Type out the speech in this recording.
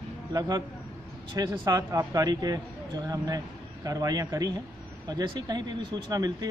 लगभग 6 से 7 आबकारी के जो है हमने कार्रवाइयाँ करी हैं और जैसे ही कहीं पे भी सूचना मिलती।